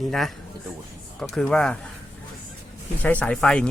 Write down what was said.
นี่นะ จะดูด ก็คือว่าที่ใช้สายไฟอย่าง